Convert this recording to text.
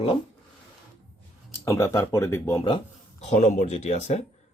করলাম আমরা। তারপরে দেখব আমরা খ নম্বর যেটি আছে।